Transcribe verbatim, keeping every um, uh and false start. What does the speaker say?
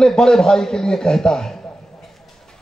बड़े भाई के लिए कहता है।